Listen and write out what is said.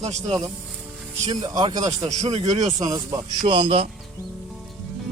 Yaklaştıralım. Şimdi arkadaşlar şunu görüyorsanız bak şu anda.